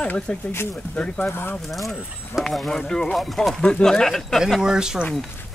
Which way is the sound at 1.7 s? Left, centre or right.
Centre.